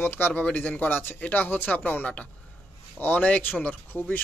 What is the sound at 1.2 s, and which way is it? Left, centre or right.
Speech, left.